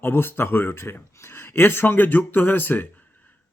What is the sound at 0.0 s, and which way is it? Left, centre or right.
Speech, left.